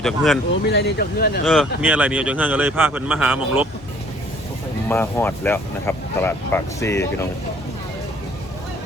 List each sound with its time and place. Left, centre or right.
0.0 s a man's voice: centre
0.7 s speech: left
1.5 s a man's voice: centre
4.9 s speech: centre